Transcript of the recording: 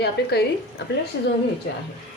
आपली कैरी आपल्याला शिजवून घ्यायची आहे.